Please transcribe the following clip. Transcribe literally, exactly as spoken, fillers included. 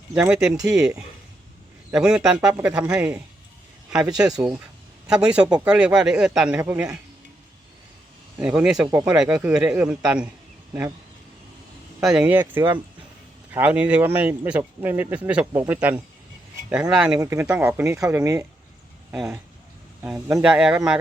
ยังไม่เต็มที่ แต่พวกนี้มันตันปั๊บมันก็ทำให้ high pressure สูง ถ้าพวกนี้สกปรกก็เรียกว่า dryer ตันนะครับพวกเนี้ย เนี่ยพวกนี้สกปรกเมื่อไหร่ก็คือ dryer มันตันนะครับ ถ้าอย่างนี้ถือว่า ขาวนี้ถือว่าไม่ไม่สกไม่ไม่ไม่ไม่สกปรกไม่ตัน แต่ข้างล่างเนี่ยมันคือมันต้องออกตรงนี้เข้าตรงนี้ อ่า อ่าน้ำยาแอร์ก็มา